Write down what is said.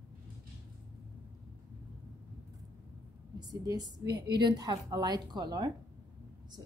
You see this? We don't have a light color, so